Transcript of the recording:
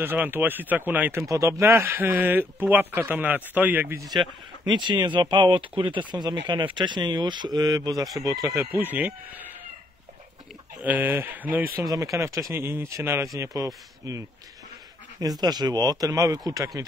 Podejrzewam tu łasica, kuna i tym podobne. Pułapka tam nawet stoi, jak widzicie. Nic się nie złapało, kury też są zamykane wcześniej już, bo zawsze było trochę później. No już są zamykane wcześniej i nic się na razie nie zdarzyło. Ten mały kurczak mi